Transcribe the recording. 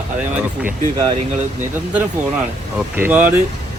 അതേമാതിരി ഫുഡ് കാര്യങ്ങൾ നിരന്തരം ഫോണാണ്. ഒരുപാട്.